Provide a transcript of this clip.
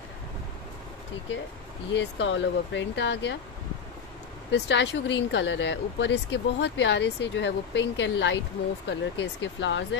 ठीक है, ये इसका all over print आ गया। Pistachio green colour है, ऊपर इसके बहुत प्यारे से जो है वो pink and light mauve colour के इसके फ्लावर्स हैं।